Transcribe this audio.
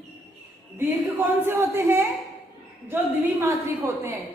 दीर्घ कौन से होते हैं? जो द्विमात्रिक होते हैं।